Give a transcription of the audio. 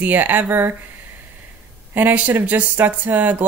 Ever. And I should have just stuck to